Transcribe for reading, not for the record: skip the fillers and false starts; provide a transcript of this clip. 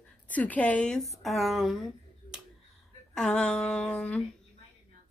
2Ks.